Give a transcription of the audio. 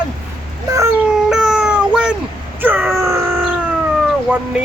นั่งหน้าเว้น วันนี้